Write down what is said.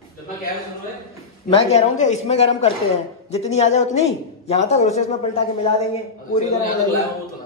मैं कह रहा हूँ कि इसमें गर्म करते हैं, जितनी आ जाए उतनी यहाँ तक, उसे इसमें पलटा के मिला देंगे, पूरी गर्म हो जाएगी।